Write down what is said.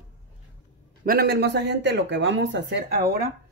Bueno, mi hermosa gente, lo que vamos a hacer ahora.